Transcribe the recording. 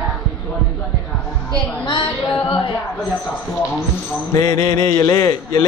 เก่งมากเลย ก็จะปรับตัวของ นี่นี่นี่เยเล่เยเล่.